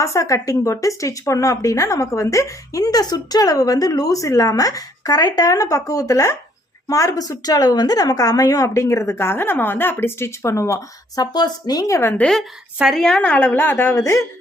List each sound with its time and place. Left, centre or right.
0.0 s a woman's voice: left
11.2 s speech: left
12.3 s a woman's voice: centre; by 14.0 s left